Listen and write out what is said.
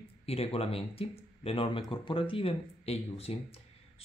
i regolamenti, le norme corporative e gli usi.